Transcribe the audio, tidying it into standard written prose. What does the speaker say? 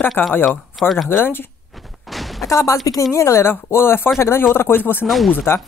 pra cá. Olha, ó, forja grande. Aquela base pequenininha, galera, ou é forja grande ou outra coisa que você não usa, tá?